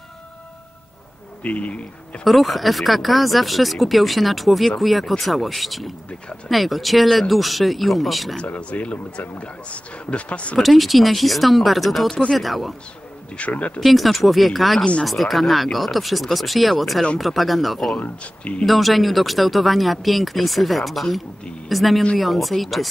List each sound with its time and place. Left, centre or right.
1.4 s speech: left
2.2 s speech: centre
8.5 s speech: left
10.6 s speech: centre
13.4 s speech: left
13.7 s speech: centre
18.0 s speech: left
18.7 s speech: centre